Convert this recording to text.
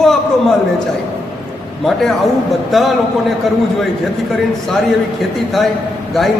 આપણો માલ વેચાય. માટે આવું બધા લોકોને કરવું જોઈએ, જેથી કરીને સારી એવી ખેતી થાય, ગાય.